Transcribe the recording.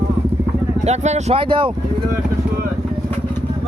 এক প্যাকেট সহায় দাও।